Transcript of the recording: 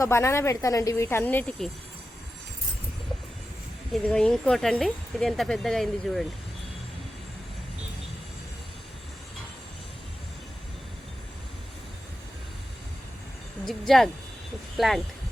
Banana పెడతానండి వీటన్నిటికీ. ఇదిగో ఇంకోటండి, ఇది ఎంత పెద్దగా అయింది చూడండి. Zigzag plant.